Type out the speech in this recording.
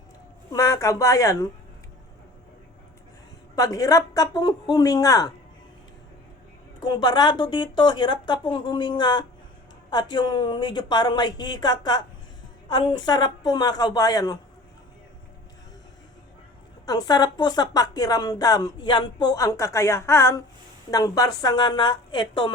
Mga kabayan, pag hirap ka pong huminga, kung barado dito, hirap ka pong huminga, at yung medyo parang may hika ka, ang sarap po, mga kabayan, no? Ang sarap po sa pakiramdam. Yan po ang kakayahan ng barsanga na ito.